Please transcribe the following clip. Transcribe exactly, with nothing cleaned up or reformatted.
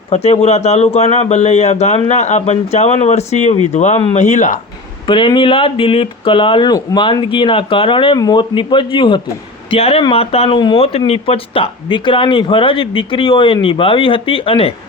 ફતેપુરા તાલુકાના બલૈયા ગામના આ પંચાવન વર્ષીય વિધવા મહિલા પ્રેમિલા દિલીપ કલાલનું માંદગીના કારણે મોત નીપજ્યું હતું. ત્યારે માતાનું મોત નીપજતા દીકરાની ફરજ દીકરીઓએ નિભાવી હતી અને.